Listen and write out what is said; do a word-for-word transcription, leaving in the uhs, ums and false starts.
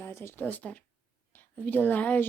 Gələcək dostlar. Videolar hər.